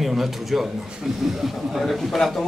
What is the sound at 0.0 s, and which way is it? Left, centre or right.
Speech, centre.